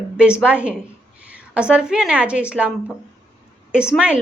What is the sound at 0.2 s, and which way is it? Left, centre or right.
A woman's voice, centre.